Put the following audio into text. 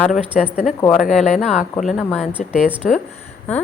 Harvest చేస్తేనే కూరగాయలైనా ఆకుకూరలైనా మంచి taste.